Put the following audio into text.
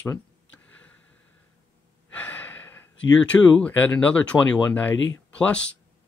Year two, add another $2,190 plus